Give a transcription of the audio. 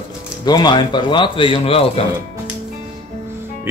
Domājam par Latviju un velkam.